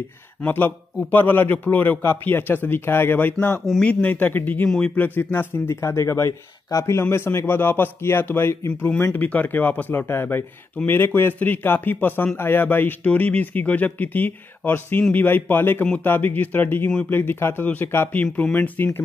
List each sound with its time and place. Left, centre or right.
0.5 s a man's voice: left
4.6 s speech: centre
4.9 s a man's voice: left
9.1 s a man's voice: left
18.2 s speech: left